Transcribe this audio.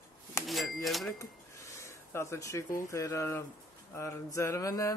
Jevriki. Tātad šī gulta ir ar dzērvenēm.